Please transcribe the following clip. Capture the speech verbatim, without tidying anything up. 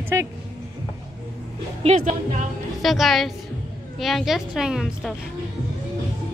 Take. Please don't down. So guys, yeah, I'm just trying on stuff.